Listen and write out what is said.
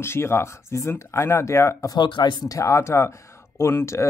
Schirach. Sie sind einer der erfolgreichsten Theater- und